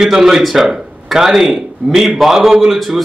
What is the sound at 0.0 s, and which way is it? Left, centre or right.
A man's voice, centre.